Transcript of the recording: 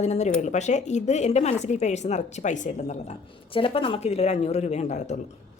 11 രൂപയുള്ളൂ. പക്ഷേ ഇത് എന്റെ മനസ്സിൽ ഈ പേഴ്സ് നിറച്ച് പൈസ ഉണ്ടെന്നുള്ളതാണ്. ചിലപ്പോൾ നമുക്കിതിലൊരു 500 രൂപ ഉണ്ടാകത്തുള്ളൂ.